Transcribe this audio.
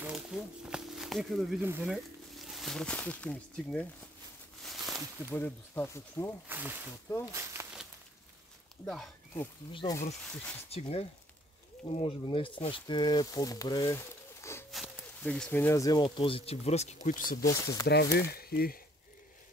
Малко. Нека да видим дали връзката ще ми стигне и ще бъде достатъчно за целта. Да, доколкото виждам, връзката ще стигне, но може би наистина ще е по-добре да ги сменя, взема от този тип връзки, които са доста здрави и